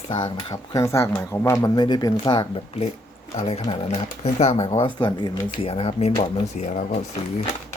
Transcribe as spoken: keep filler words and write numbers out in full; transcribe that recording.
ซากนะครับ เครื่องซากหมายความว่ามันไม่ได้เป็นซากแบบเละอะไรขนาดนั้นนะครับ เครื่องซากหมายความว่าส่วนอื่นมันเสียนะครับ เมนบอร์ดมันเสียเราก็ซื้อ